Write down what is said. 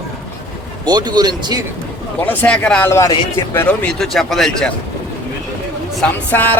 Boat గురించి కులశేఖరాల వారు ఏం చెప్పారో మీతో చెప్పదలిచారు. సంసార.